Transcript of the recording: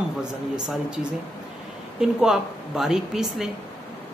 वज़न ये सारी चीज़ें, इनको आप बारीक पीस लें।